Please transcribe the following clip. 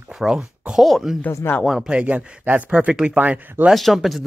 Colton does not want to play again. That's perfectly fine. Let's jump into the